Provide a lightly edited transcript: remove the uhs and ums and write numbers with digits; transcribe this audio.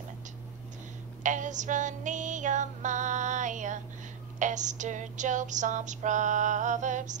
Ezra, Nehemiah, Esther, Job, Psalms, Proverbs.